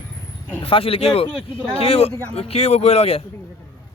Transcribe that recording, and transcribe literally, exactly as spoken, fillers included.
ফাঁস হইলে কি হইব? কি হইব? কি হইব কই লগে?